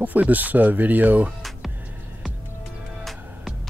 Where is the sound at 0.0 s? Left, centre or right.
Right.